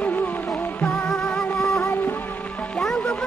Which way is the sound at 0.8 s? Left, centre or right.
Left.